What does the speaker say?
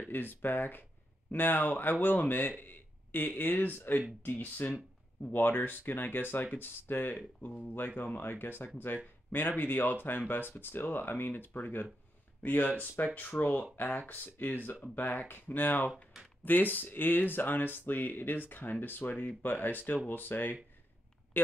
Is back. Now, I will admit, it is a decent water skin, I guess I could say, like, I guess I can say, may not be the all-time best, but still, I mean, it's pretty good. The Spectral Axe is back. Now, this is, honestly, it is kind of sweaty, but I still will say, it